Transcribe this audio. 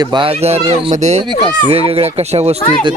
बाजारमध्ये वेगवेगळ्या कशा वस्तू येतात.